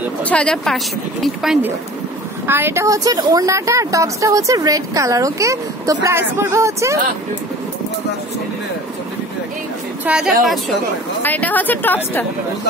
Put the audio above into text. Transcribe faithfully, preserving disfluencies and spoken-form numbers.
ছয় হাজার পাঁচশো। এইট পয়েন্ট দিও। আর এটা হচ্ছে ওড়নাটা, টপসটা হচ্ছে red colour. ওকে, তো প্রাইস পড়বে হচ্ছে ছয় হাজার পাঁচশো। আর এটা হচ্ছে টপসটা।